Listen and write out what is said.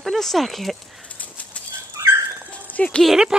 In a second. Get it.